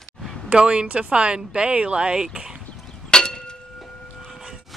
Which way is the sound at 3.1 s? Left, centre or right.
Centre.